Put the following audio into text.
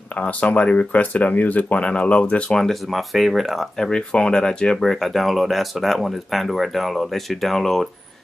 Somebody requested a music one, and I love this one. This is my favorite. Every phone that I jailbreak, I download that. So that one is Pandora Download. Lets you download.